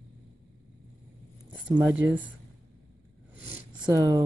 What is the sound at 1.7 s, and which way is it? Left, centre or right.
Speech, centre.